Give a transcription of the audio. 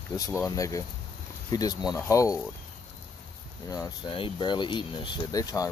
This little nigga, he just want to hold. You know what I'm saying? He barely eating this shit. They trying to